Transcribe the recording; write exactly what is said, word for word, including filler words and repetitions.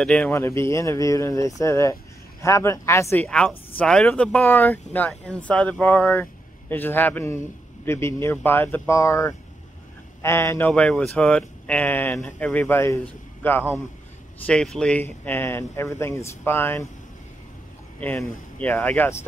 They didn't want to be interviewed, and they said that happened actually outside of the bar, not inside the bar. It just happened to be nearby the bar, and nobody was hurt, and everybody got home safely, and everything is fine. And yeah, I got